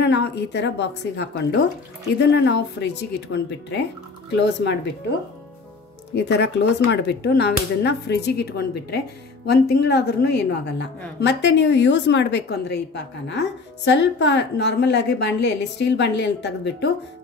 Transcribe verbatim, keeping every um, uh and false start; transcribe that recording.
ನಾವು ಈ ಥರ ಬಾಕ್ಸಿಗೆ ಹಾಕ್ಕೊಂಡು ಇದನ್ನು ನಾವು ಫ್ರಿಜ್ಜಿಗೆ ಇಟ್ಕೊಂಡು ಬಿಟ್ಟರೆ, ಕ್ಲೋಸ್ ಮಾಡಿಬಿಟ್ಟು ಈ ಥರ ಕ್ಲೋಸ್ ಮಾಡಿಬಿಟ್ಟು ನಾವು ಇದನ್ನು ಫ್ರಿಜ್ಜಿಗೆ ಇಟ್ಕೊಂಡು ಬಿಟ್ಟರೆ ಒಂದು ತಿಂಗಳಾದ್ರೂ ಏನೂ ಆಗಲ್ಲ. ಮತ್ತೆ ನೀವು ಯೂಸ್ ಮಾಡಬೇಕು ಅಂದರೆ ಈ ಪಾಕನ ಸ್ವಲ್ಪ ನಾರ್ಮಲ್ ಆಗಿ ಬಾಣಲೆಯಲ್ಲಿ, ಸ್ಟೀಲ್ ಬಾಣಲೆಯಲ್ಲಿ ತೆಗೆದ್ಬಿಟ್ಟು.